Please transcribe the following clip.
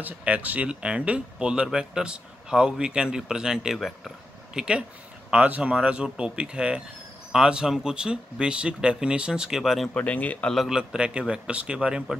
Axial and polar vectors, how we can represent a vector. ठीक है, आज हमारा जो टॉपिक है, आज हम कुछ बेसिक डेफिनेशंस के बारे में पढ़ेंगे, अलग अलग तरह के वेक्टर्स के बारे में पढ़ेंगे।